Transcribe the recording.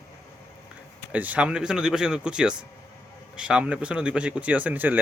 এই সামনে পিছনে দুই পাশে কিন্তু কুচি আছে, সামনে পিছনে দুই পাশে কুচি আছে, নিচে।